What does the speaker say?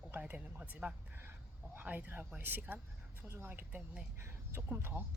가야 되는 거지만 아이들하고의 시간 소중하기 때문에 조금 더.